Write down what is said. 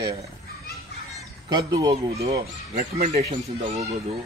ಕದ್ದು ಹೋಗುವುದು, ರೆಕಮೆಂಡೇಶನ್ಸ್ ಇಂದ ಹೋಗೋದು.